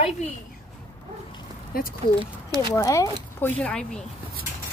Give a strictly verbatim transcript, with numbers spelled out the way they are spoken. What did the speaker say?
Ivy. That's cool. Wait, what? Poison ivy.